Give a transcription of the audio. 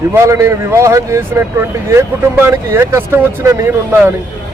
ఇవాళ నేను వివాహం చేసినటువంటి ఏ కుటుంబానికి ఏ కష్టం వచ్చినా నేనున్నా అని.